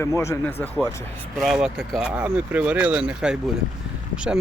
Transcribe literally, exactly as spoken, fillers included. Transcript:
Може, не захоче. Справа така. А ми приварили, нехай буде. Ще.